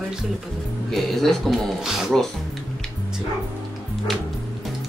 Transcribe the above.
Ver si le puedo. Ok, eso es como arroz. Sí.